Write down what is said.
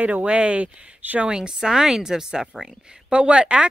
Away showing signs of suffering. But what